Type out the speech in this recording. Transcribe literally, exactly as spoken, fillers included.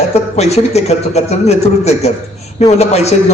तर पैसे बी ते खर्च करतात, नेतृत्व ते करतात. मी म्हणलं पैसे.